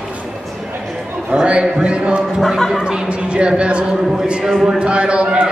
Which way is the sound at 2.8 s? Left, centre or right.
Centre.